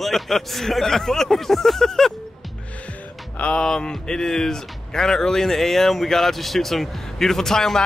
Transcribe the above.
Like sacrifice. It is kind of early in the AM. We got out to shoot some beautiful time lapse.